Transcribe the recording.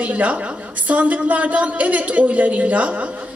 Sandıklardan evet oylarıyla.